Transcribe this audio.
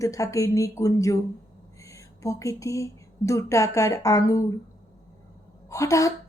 থাকে নিকুঞ্জ, পকেটে 2 টাকার আঙুর। হঠাৎ।